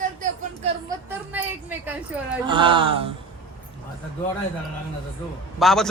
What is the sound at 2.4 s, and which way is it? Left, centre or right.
Speech, centre.